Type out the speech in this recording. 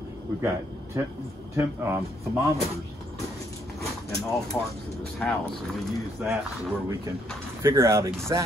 We've got thermometers in all parts of this house, and we use that to where we can figure out